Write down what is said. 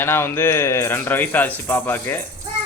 ஏன்னா வந்து 2.5 வயசு ஆச்சு பாப்பாவுக்கு.